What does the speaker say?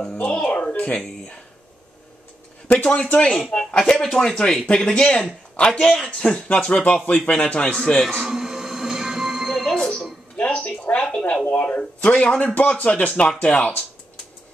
Lord. Okay. Pick 23! I can't pick 23! Pick it again! I can't! Not to rip off Leaf 1996. Man, there was some nasty crap in that water. $300 I just knocked out.